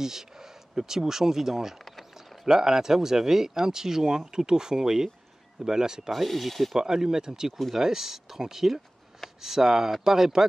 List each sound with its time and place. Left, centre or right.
0.0 s speech: centre
6.1 s speech: centre
6.8 s speech: centre